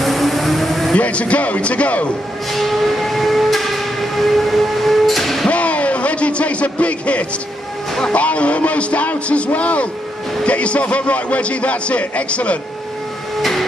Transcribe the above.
Yeah, it's a go, it's a go. Whoa, Wedgie takes a big hit. Oh, almost out as well. Get yourself upright, Wedgie, that's it. Excellent.